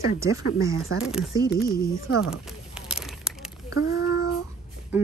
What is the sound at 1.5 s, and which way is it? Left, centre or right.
Speech, left.